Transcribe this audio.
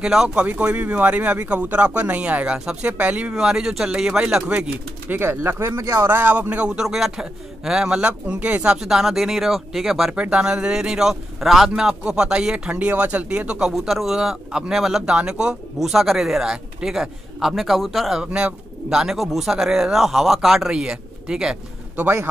खिलाओ, कभी कोई भी बीमारी में अभी कबूतर आपका नहीं आएगा। सबसे पहली बीमारी जो चल रही है भाई लकवे की, ठीक है। लकवे में क्या हो रहा है, आप अपने कबूतर को यार मतलब उनके हिसाब से दाना दे नहीं रहे हो, ठीक है, भरपेट दाना दे नहीं रहे हो। रात में आपको पता ही है ठंडी हवा चलती है तो कबूतर अपने मतलब दाने को भूसा करे दे रहा है, ठीक है, अपने कबूतर अपने दाने को भूसा करे दे रहा है, हवा काट रही है, ठीक है। तो भाई।